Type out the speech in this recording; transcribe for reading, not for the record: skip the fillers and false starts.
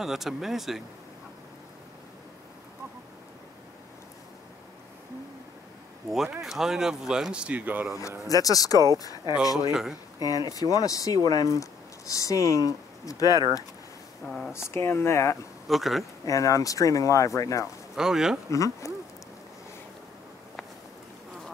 That's amazing. What kind of lens do you got on there? That's a scope, actually. Oh, okay. And if you want to see what I'm seeing better, scan that. Okay. And I'm streaming live right now. Oh, yeah? Mm-hmm.